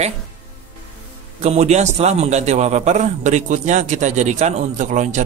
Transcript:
Kemudian setelah mengganti wallpaper, berikutnya kita jadikan untuk launcher.